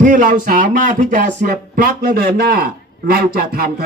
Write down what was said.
ที่เราสามารถที่จะเสียบปลั๊กและเดินหน้า เราจะทำ